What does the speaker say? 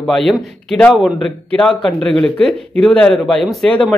ரூபாயும், கிடா ஒன்று கிடா கன்றுகளுக்கு 20,000 ரூபாயும், சேதம்.